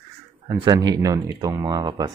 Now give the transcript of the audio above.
Ang sanhi nun itong mga.